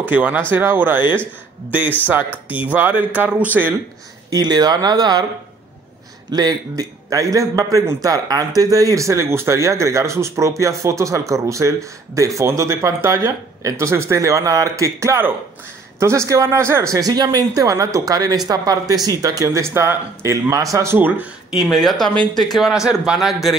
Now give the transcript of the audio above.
Lo que van a hacer ahora es desactivar el carrusel y le dan a dar. Ahí les va a preguntar, antes de irse, ¿le gustaría agregar sus propias fotos al carrusel de fondos de pantalla? Entonces ustedes le van a dar que claro. Entonces, ¿qué van a hacer? Sencillamente van a tocar en esta partecita aquí donde está el más azul. Inmediatamente, ¿qué van a hacer? Van a agregar.